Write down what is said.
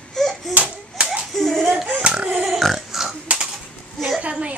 Now cut my.